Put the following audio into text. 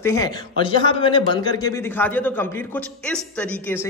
हैं। और यहाँ पे मैंने बंद करके भी दिखा दिया, तो कंप्लीट कुछ इस तरीके से।